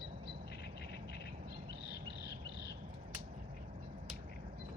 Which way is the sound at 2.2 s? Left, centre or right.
Left.